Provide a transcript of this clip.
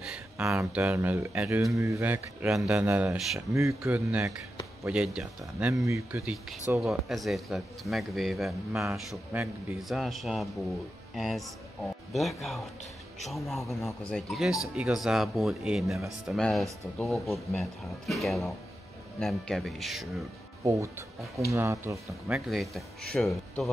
áramtermelő erőművek rendellenesen működnek, vagy egyáltalán nem működik. Szóval ezért lett megvéve mások megbízásából ez a Blackout csomagnak az egyik része. Igazából én neveztem el ezt a dolgot, mert hát kell a nem kevés pót akkumulátoroknak megléte, sőt, tovább.